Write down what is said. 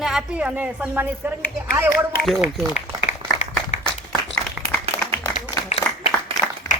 આપી અને સન્માનિત કરે કે આ એવોર્ડમાં. Okay okay.